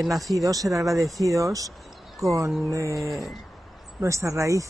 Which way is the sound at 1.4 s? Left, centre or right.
Right.